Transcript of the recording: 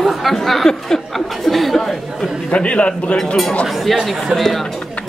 Die Daniela hat ein Brillentuch. Ich sehe ja nichts mehr.